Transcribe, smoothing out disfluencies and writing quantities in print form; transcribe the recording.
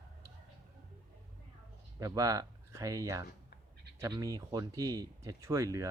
แบบว่าใครอยากจะมีคนที่จะช่วยเหลือ